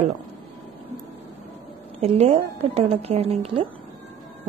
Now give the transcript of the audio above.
വലിയ കട്ടകളൊക്കെ ആണെങ്കിൽ.